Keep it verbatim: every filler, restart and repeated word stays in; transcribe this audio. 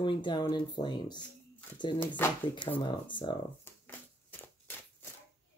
Going down in flames. It didn't exactly come out, so.